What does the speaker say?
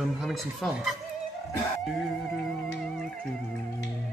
Having some fun.